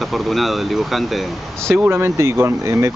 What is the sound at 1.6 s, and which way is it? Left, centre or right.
Speech, right.